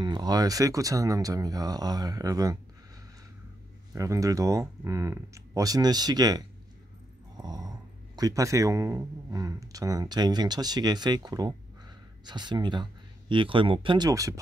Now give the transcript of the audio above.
아, 세이코 차는 남자입니다. 아, 여러분들도 멋있는 시계 구입하세요. 저는 제 인생 첫 시계 세이코로 샀습니다. 이게 거의 뭐 편집 없이.